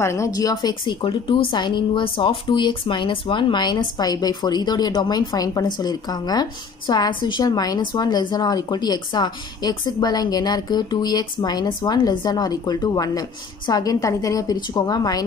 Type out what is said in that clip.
பாருங்க, g of x equal to 2 sin inverse of 2x minus 1 minus pi by 4. இதோடைய domain find பண்ண சொல்லியிருக்காங்க. So as usual minus 1 less than or equal to x. எக்ஸுக்கு பதிலாக இங்கே என்ன இருக்குது? 2x minus 1 less than or equal to 1. So again தனித்தனியாக பிரிச்சுக்கோங்க.